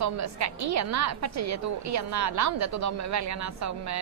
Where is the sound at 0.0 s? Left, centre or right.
Right.